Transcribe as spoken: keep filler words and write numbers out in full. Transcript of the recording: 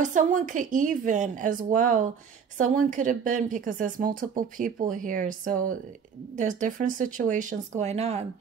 Someone could even as well, someone could have been, because there's multiple people here, so there's different situations going on.